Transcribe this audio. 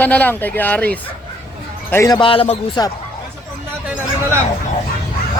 Na lang kay Kuya Aris. Kayo na bahala mag-usap. Sa form natin, ano na lang.